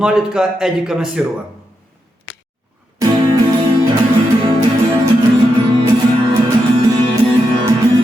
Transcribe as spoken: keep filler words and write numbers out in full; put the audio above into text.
Однолітка Едіка Насірова.